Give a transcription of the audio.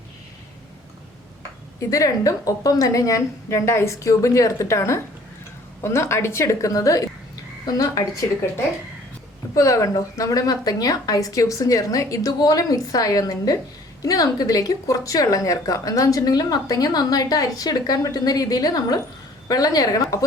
ഇത് രണ്ടും ഒപ്പം തന്നെ ഞാൻ 2 ഐസ് ക്യൂബും ചേർത്തിട്ടാണ് ഒന്ന് അടിച്ചെടുക്കുന്നത്. ഒന്ന് അടിച്ചെടുക്കട്ടെ. ഇപ്പോൾ ഇതാ കണ്ടോ, നമ്മുടെ മത്തങ്ങ ഐസ് ക്യൂബ്സും ചേർന്ന് ഇതുപോലെ മിക്സ് ആയി വന്നിട്ടുണ്ട്. ഇനി നമുക്കിതിലേക്ക് കുറച്ച് വെള്ളം ചേർക്കാം. എന്താണെന്ന് വെച്ചിട്ടുണ്ടെങ്കിൽ മത്തങ്ങ നന്നായിട്ട് അരിച്ചെടുക്കാൻ പറ്റുന്ന രീതിയിൽ നമ്മൾ വെള്ളം ചേർക്കണം. അപ്പോൾ